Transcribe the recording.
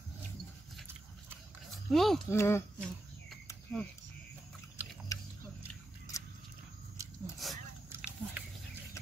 Ừ.